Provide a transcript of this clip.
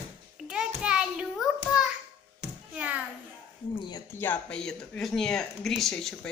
Это Люба нам. Нет, я поеду. Вернее, Гриша еще поедет.